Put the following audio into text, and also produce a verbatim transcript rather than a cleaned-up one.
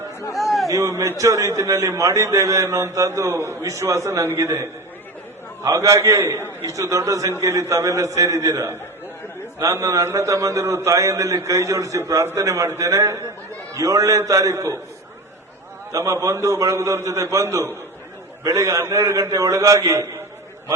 ನೀವು ಮೆಚ್ಚೋ ರೀತಿಯಲ್ಲಿ ಮಾಡಿದ್ದೇವೆ ಅನ್ನುವಂಥದ್ದು ವಿಶ್ವಾಸ ನನಗಿದೆ. ಹಾಗಾಗಿ ಇಷ್ಟು ದೊಡ್ಡ ಸಂಖ್ಯೆಯಲ್ಲಿ ತಾವೆಲ್ಲ ಸೇರಿದ್ದೀರಾ. ನಾನು ನನ್ನ ಅಣ್ಣ ತಮ್ಮಂದಿರು, ತಾಯಿಯಲ್ಲಿ ಕೈ ಜೋಡಿಸಿ ಪ್ರಾರ್ಥನೆ ಮಾಡ್ತೇನೆ. ಏಳನೇ ತಾರೀಕು ತಮ್ಮ ಬಂಧು ಬಳಗದವ್ರ ಜೊತೆ ಬಂದು ಬೆಳಿಗ್ಗೆ ಹನ್ನೆರಡು ಗಂಟೆ ಒಳಗಾಗಿ.